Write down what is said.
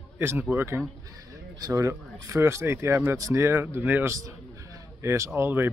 Isn't working. So the first ATM that's near, the nearest, is all the way